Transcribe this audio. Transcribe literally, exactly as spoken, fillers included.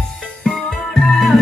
Ora.